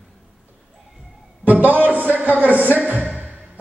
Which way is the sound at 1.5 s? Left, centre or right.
Right.